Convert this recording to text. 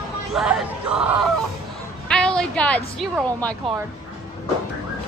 Let's go! I only got 0 on my card.